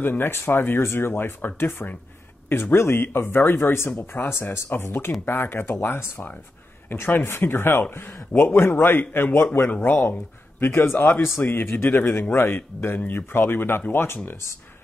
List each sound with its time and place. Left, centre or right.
0.0 s speech: left